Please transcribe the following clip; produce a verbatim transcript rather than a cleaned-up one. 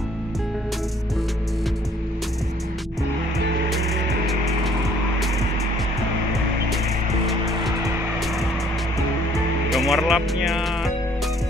Gemerlapnya.